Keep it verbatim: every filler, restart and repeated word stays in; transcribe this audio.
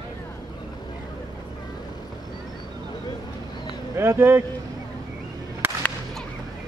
Fertig!